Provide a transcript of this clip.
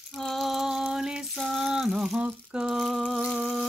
Holy Son of God.